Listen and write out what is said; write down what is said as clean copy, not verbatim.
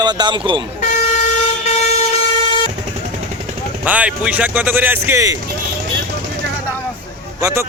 আবার দাম কম। ভাই পুঁই শাক কত করে আজকে? কত?